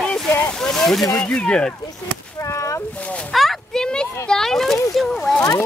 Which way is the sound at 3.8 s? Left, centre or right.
Centre.